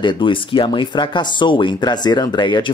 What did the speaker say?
Deduz que a mãe fracassou em trazer Andréia de